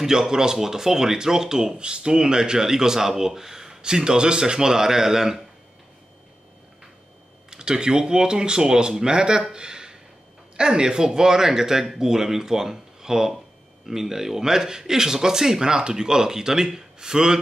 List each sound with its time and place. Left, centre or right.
0.0 s speech: centre
7.4 s speech: centre
9.5 s a sound: centre
10.5 s speech: centre